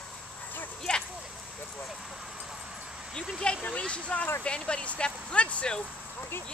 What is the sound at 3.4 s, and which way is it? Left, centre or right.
Speech, left.